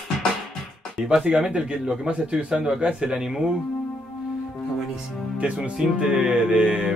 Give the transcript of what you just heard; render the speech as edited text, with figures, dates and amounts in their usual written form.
Y básicamente lo que más estoy usando acá es el Animoog. Está buenísimo. Que es un sinte de